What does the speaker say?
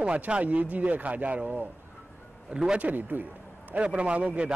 မှာချရေးကြည့်တဲ့အခါကျတော့ လိုအပ်ချက်တွေတွေ့တယ်။ အဲ့တော့ ပထမဆုံးကဲ။